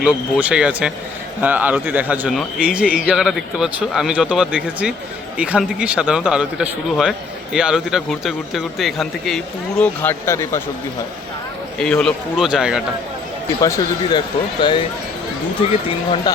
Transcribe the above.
লোক বসে গেছে আরতি দেখার জন্য। এই যে এই জায়গাটা দেখতে পাচ্ছ, আমি যতবার দেখেছি এখান থেকেই সাধারণত আরতিটা শুরু হয়। এই আরতিটা ঘুরতে ঘুরতে ঘুরতে এখান থেকে এই পুরো ঘাটটার এপাশ অবধি হয়। এই হলো পুরো জায়গাটা। এপাশেও যদি দেখো প্রায় 2 থেকে 3 ঘন্টা।